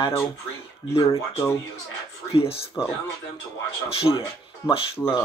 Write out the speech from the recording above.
Shadow Lyrical PS4. Yeah, much love.